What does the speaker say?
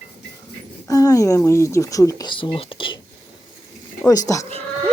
Ай, ви мої дівчульки солодкі. Ось так.